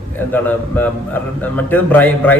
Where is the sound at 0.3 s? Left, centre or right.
Centre.